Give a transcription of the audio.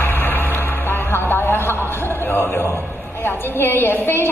导演好，导演好。你好，你好。哎呀，今天也非常。